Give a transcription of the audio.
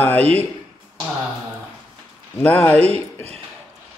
Nai. Ah. Nai.